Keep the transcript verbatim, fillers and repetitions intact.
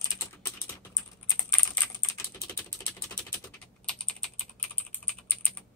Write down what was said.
(no speech)